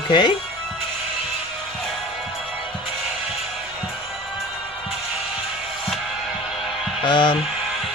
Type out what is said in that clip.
Okay.